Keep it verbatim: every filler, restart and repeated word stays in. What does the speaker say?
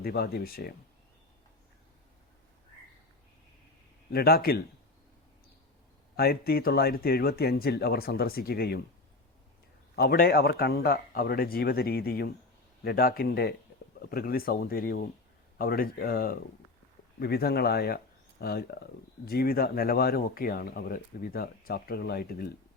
പ്രതിപാദ്യ വിഷയം. ലഡാക്കിൽ ആയിരത്തി തൊള്ളായിരത്തി എഴുപത്തി അഞ്ചിൽ അവർ സന്ദർശിക്കുകയും അവിടെ അവർ കണ്ട അവരുടെ ജീവിത രീതിയും ലഡാക്കിന്റെ പ്രകൃതി സൗന്ദര്യവും അവരുടെ വിവിധങ്ങളായ ജീവിത നിലവാരമൊക്കെയാണ് അവർ വിവിധ ചാപ്റ്ററുകളായിട്ടിതിൽ.